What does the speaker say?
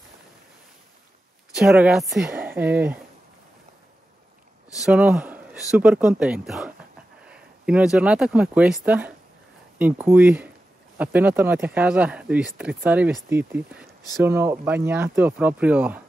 Ciao ragazzi, sono super contento. In una giornata come questa, in cui appena tornati a casa devi strizzare i vestiti, sono bagnato proprio.